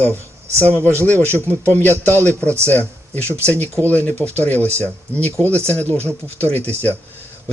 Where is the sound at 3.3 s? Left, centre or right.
Right.